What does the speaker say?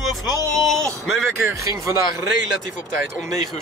Vlog! Mijn wekker ging vandaag relatief op tijd. Om 9 uur.